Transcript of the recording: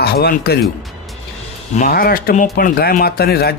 આહવાન કર્યું. મહારાષ્ટ્રમાં પણ ગાય માતાની રાજ્ય.